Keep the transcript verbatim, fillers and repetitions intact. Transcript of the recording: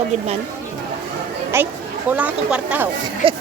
Gid man. Ay, kulang akong kwarta ho.